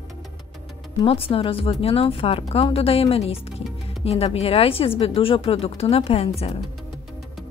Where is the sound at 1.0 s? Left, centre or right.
Centre.